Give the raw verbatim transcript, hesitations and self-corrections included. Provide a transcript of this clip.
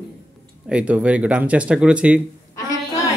এই তো, very good. আমি চেষ্টা করেছি।